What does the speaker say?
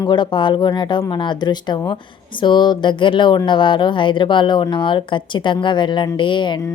కూడా పాల్గొనటం మన అదృష్టము. సో దగ్గరలో ఉన్నవారు, హైదరాబాద్లో ఉన్నవారు ఖచ్చితంగా వెళ్ళండి. అండ్.